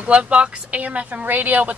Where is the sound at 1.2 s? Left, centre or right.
Right.